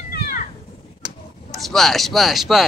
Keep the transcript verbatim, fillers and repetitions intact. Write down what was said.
Splash, splash, splash.